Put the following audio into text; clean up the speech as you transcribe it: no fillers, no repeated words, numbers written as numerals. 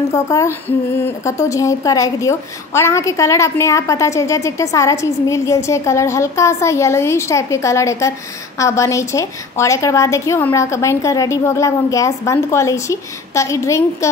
कऽ कऽ कतहु झाँपि कऽ राखि दियौ आओर अहाँके कलर अपने आप पता चलि जायत जे एकटा सारा चीज मिल गेल छै। कलर हल्का सा येलोइश टाइपके कलर एकर बनै छै। आओर एकर बाद देखियौ हमरा बनि कऽ रेडी भऽ गेल। आब हम गैस बन्द कऽ लै छी। तऽ ई ड्रिंक।